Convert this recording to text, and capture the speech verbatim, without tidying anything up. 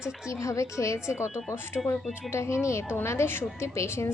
যে কীভাবে খেয়েছে, কত কষ্ট করে পুচকুটাকে নিয়ে। তো ওনাদের সত্যি পেশেন্স।